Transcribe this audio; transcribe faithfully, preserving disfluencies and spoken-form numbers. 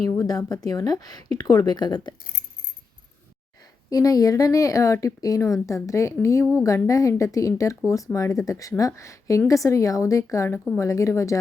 ನೀವು ದಾಂಪತ್ಯವನ್ನು ಇಟ್ಕೊಳ್ಬೇಕಾಗತ್ತೆ. ಇನ್ನು ಎರಡನೇ ಟಿಪ್ ಏನು ಅಂತಂದರೆ, ನೀವು ಗಂಡ ಹೆಂಡತಿ ಇಂಟರ್ ಕೋರ್ಸ್ ಮಾಡಿದ ತಕ್ಷಣ ಹೆಂಗಸರು ಯಾವುದೇ ಕಾರಣಕ್ಕೂ ಮಲಗಿರುವ ಜಾಗ.